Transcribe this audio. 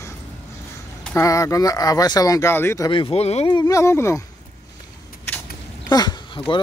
Agora vai se alongar ali, também vou. Não, não me alongo não. Agora.